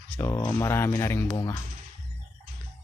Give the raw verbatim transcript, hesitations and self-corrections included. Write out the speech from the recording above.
So marami na ring bunga.